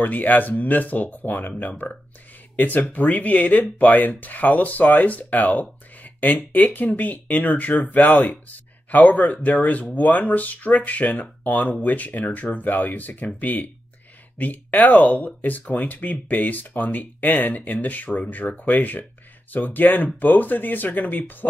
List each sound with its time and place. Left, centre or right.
0.0 s speech: left